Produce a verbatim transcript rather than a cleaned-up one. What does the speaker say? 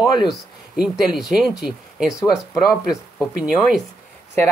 Olhos e inteligente em suas próprias opiniões, será.